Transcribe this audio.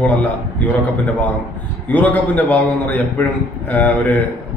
അല്ല യൂറോ കപ്പിന്റെ ഭാഗം. യൂറോ കപ്പിന്റെ ഭാഗം എന്ന് പറഞ്ഞാൽ എപ്പോഴും ഒരു